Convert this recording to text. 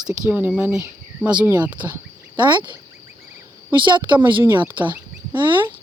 Такі вони в мене мазунятка. Так? Усятка мазунятка. А?